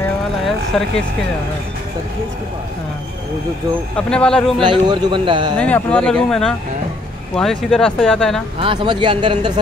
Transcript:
वाला है सरखेज के पास। सरखेज के पास? हाँ। वो जो अपने वाला रूम है, फ्लाईओवर जो बन रहा है। नहीं, अपने वाला रूम है ना, हाँ। वहाँ से सीधे रास्ता जाता है ना। हाँ समझ गया, अंदर अंदर।